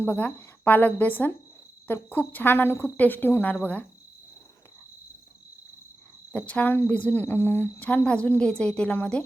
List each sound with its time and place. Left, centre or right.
0.0 s a woman's voice: left
6.3 s a woman's voice: centre